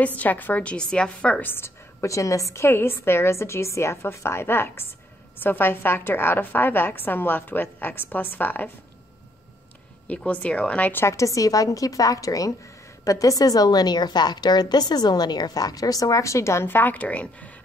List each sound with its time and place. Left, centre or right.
0.0 s a woman's voice: centre
1.4 s a woman's voice: left
10.0 s a woman's voice: centre
11.1 s a woman's voice: left; by 17.5 s centre